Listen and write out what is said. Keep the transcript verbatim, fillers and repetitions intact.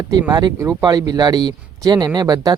હતી મારી રૂપાળી બિલાડી, જેને મેં બધા.